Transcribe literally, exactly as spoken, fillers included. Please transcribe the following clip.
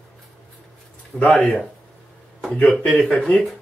Далее идет переходник.